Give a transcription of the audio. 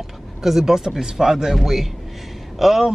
Because the bus stop is farther away. Oh.